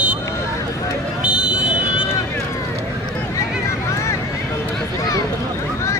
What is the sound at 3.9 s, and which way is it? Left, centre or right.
Vehicle, left.